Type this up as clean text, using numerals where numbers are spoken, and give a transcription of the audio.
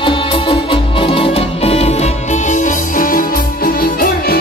(no speech)